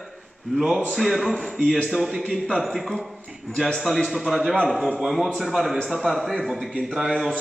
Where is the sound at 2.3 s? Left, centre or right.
Centre.